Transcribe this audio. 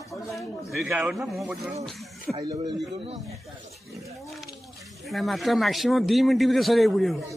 ନା, ମାତ୍ର maximum 2 minute ଭିତରେ ସରିବାକୁ ପଡ଼ିବ।